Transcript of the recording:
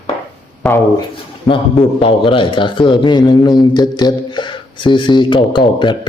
เป่าเนาะ รูดเป่าก็ได้ ก็คือมี 11 77 44 99 88